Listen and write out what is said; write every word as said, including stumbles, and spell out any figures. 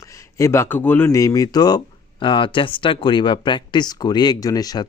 এই বাক্যগুলো নিয়মিত চেষ্টা করি বা প্র্যাকটিস করি একজনের সাথে।